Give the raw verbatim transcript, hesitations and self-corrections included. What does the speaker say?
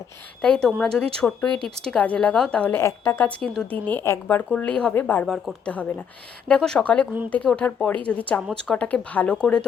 তাই তোমরা যদি ছোট্ট এই টিপসটি কাজে লাগাও, তাহলে একটা কাজ কিন্তু দিনে একবার করলেই হবে, বারবার করতে হবে না। দেখো, সকালে ঘুম থেকে ওঠার পরই যদি চামচ কটাকে ভালো করে।